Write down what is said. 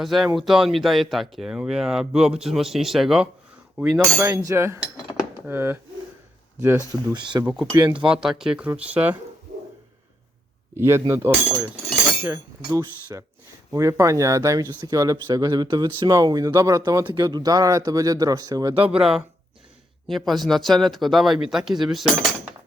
Pokazałem mu to, on mi daje takie. Mówię, a byłoby coś mocniejszego? Mówi, no będzie. Gdzie jest to dłuższe? Bo kupiłem dwa takie krótsze. Jedno, o to jest. I takie dłuższe. Mówię, panie, a daj mi coś takiego lepszego, żeby to wytrzymało. Mówi, no dobra, to mam takiego dudara, ale to będzie droższe. Mówię, dobra, nie patrz na cenę, tylko dawaj mi takie, żeby się.